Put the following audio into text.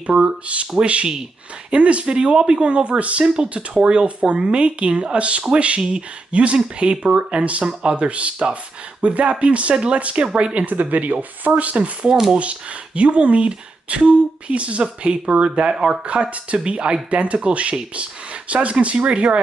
Paper squishy. In this video, I'll be going over a simple tutorial for making a squishy using paper and some other stuff. With that being said, let's get right into the video. First and foremost, you will need two pieces of paper that are cut to be identical shapes. So as you can see right here, I